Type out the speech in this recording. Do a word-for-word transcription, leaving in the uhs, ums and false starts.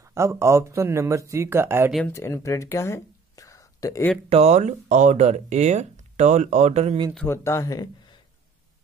अब option number C का idioms and phrase क्या है? तो a tall order. A tall order means होता है।